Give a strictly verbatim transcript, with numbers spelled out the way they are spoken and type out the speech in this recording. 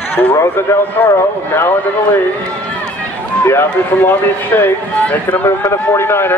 Rosa Del Toro now into the lead. The athlete from Long Beach State making a move for the forty-niners.